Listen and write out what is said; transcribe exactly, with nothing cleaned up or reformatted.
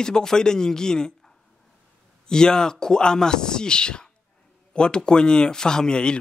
Pako faida nyingine ya kuhamasisha watu kwenye fahamu ya ilmu.